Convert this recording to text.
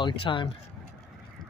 Long time.